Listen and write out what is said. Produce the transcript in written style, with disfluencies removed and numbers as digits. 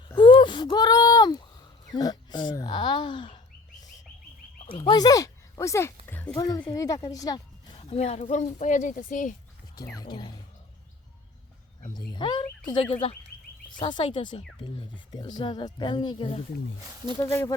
উফ গরম। আহ। ওইসে ওইসে, গরমের ভিতরে ধাক্কা দিস না, আমি আরো গরম পাইয়া যাইতাছি। কেরাই কেরাই আমি যাই। আর তুই যা যা, চাচাইতাছি। তেল নিয়ে গেছি, তেল। যা যা, তেল নিয়ে গেছা। তেল নেই। মোটা জায়গায়।